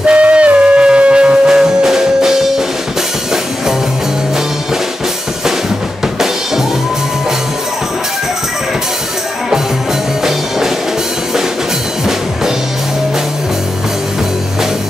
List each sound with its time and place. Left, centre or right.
0.0 s music: right
1.5 s music: centre